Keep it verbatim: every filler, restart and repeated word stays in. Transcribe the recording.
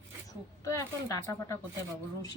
শুক্তো এখন ডাটা ফাটা কোথায় পাবো? রসি।